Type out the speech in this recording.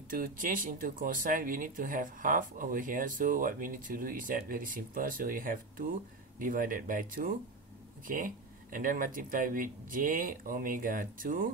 To change into cosine, we need to have half over here. So what we need to do is that very simple. So you have 2 divided by 2, okay, and then multiply with j omega 2.